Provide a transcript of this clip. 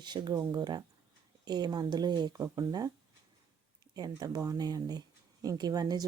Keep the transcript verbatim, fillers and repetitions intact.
గోంగూర ఏ మందులు వేయకోకుండా ఎంత బాగున్నాయండి. ఇంక ఇవన్నీ.